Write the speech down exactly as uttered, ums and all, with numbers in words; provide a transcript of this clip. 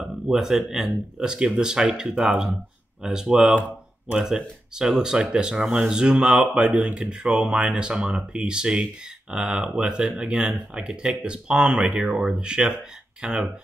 With it, and let's give this height two thousand as well with it. So it looks like this, and I'm gonna zoom out by doing control minus. I'm on a P C uh, with it. Again, I could take this palm right here or the shift, kind of.